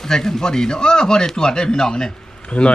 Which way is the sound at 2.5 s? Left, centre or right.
Left.